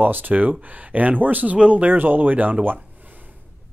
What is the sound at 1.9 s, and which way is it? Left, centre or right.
Speech, right.